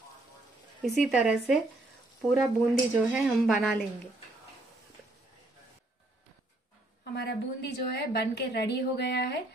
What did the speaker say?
इसी तरह से पूरा बूंदी जो है हम बना लेंगे। हमारा बूंदी जो है बन के रेडी हो गया है।